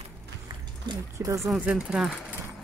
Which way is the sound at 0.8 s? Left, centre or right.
Right.